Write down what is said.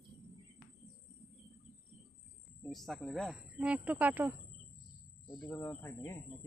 তুমি শাক নেবে? হ্যাঁ, একটু কাটো। ওই দিকে থাকবে নাকি?